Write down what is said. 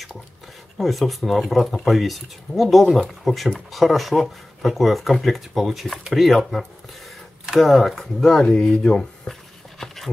Ну и, собственно, обратно повесить. Удобно, в общем, хорошо такое в комплекте получить. Приятно. Так, далее идем.